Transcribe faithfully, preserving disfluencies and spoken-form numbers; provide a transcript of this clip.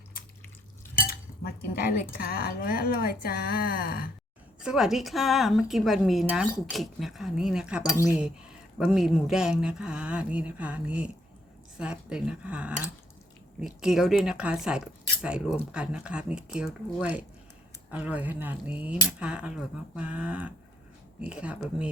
มากินได้เลยค่ะ อร่อยอร่อยจ้า สวัสดีค่ะมากินบะหมี่น้ำขลุกขลิกนะคะ นี่นะคะบะหมี่บะหมี่หมูแดงนะคะ นี่นะคะนี่ แซ่บเลยนะคะ มีเกี๊ยวด้วยนะคะ ใส่ใส่รวมกันนะคะ มีเกี๊ยวด้วย อร่อยขนาดนี้นะคะ อร่อยมากๆนี่ค่ะบะหมี่